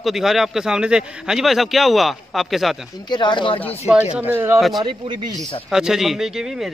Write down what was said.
आपको दिखा रहे हैं आपके सामने से। हाँ जी भाई साहब, क्या हुआ आपके साथ? इनके राड मार दी। भाई साहब, मेरे राड मारी पूरी 20। अच्छा जी। मम्मी की भी मेरी।